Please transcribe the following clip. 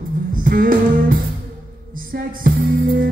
Sexy.